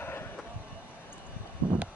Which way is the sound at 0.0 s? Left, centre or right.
Left.